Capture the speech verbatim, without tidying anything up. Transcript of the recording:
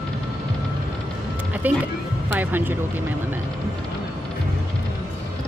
I think five hundred will be my limit.